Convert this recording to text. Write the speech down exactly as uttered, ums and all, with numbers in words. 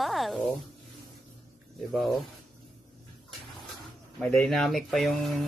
Oh. Diba oh? May dynamic pa yung.